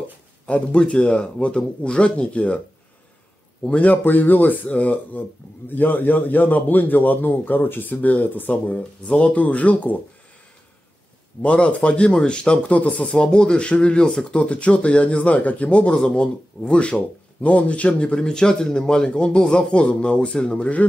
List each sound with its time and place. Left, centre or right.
0.5 s speech: left
3.6 s speech: left
3.9 s a man's voice: left
5.7 s a man's voice: left
9.0 s speech: left
9.3 s speech: left
11.4 s speech: left
13.0 s speech: centre; by 15.8 s left
15.8 s speech: left
18.2 s speech: centre